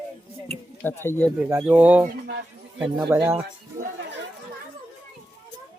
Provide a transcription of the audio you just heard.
થઈ ગયા ભેગા જો ઘરના બધા.